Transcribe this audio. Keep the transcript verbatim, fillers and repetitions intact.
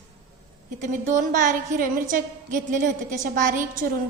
इथे मी दोन बारीक हिरव्या मिरच्या घेतलेल्या होत्या, त्याच्या बारीक चिरून.